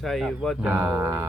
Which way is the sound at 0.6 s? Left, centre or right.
Right.